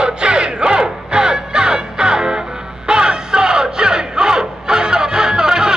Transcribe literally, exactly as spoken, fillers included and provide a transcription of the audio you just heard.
政府，干干干！不扫政府，不扫不扫。